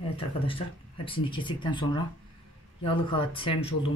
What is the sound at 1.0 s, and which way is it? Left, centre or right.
Speech, centre.